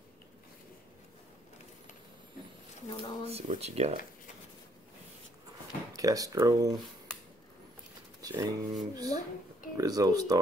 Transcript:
Hold on. See what you got. Castro, James, Rizzo Star.